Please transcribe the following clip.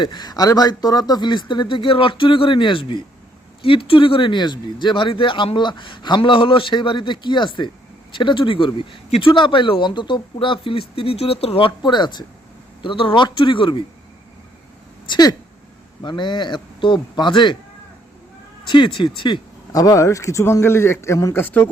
আরে ভাই, তোরা তো ফিলিস্তিনিতে গিয়ে রড চুরি করে নিয়ে আসবি, ইট চুরি করে নিয়ে আসবি। যে বাড়িতে হামলা হলো সেই বাড়িতে কি আছে সেটা চুরি করবি। কিছু না পাইলেও অন্তত পুরা ফিলিস্তিনি জুড়ে তো রড পড়ে আছে, তোরা তো রড চুরি করবি। ছি, মানে এত বাজে, ছি ছি ছি। আবার কিছু বাঙালি এমন কাজটাও।